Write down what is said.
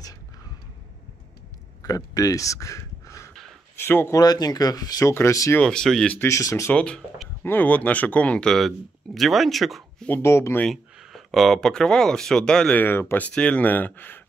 Копейск. Все аккуратненько, все красиво, все есть. 1700. Ну и вот наша комната. Диванчик удобный. Покрывало, все дали, постельное.